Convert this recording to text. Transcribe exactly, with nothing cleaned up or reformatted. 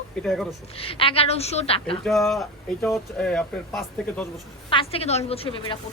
এটা এগারোশো। এগারোশো টাকা। এটা এটা হচ্ছে এ, আপনার পাঁচ থেকে দশ বছর। পাঁচ থেকে দশ বছর বেবিরা।